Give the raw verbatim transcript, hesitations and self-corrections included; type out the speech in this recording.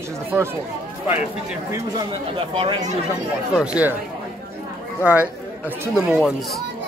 Is the first one. Right, if he, if he was on, the, on that far end, he was number one. First, yeah. All right, that's two number ones.